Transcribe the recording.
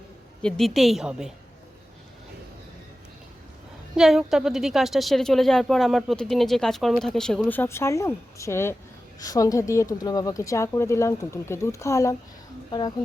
যে দিতেই হবে। যাই হোক, তারপর দিদি কাজটা সেরে চলে যাওয়ার পর আমার প্রতিদিনের যে কাজকর্ম থাকে সেগুলো সব সারলাম। সেরে সন্ধে দিয়ে তুলতুল বাবাকে চা করে দিলাম, তুলতুলকে দুধ খাওয়ালাম। আর এখন।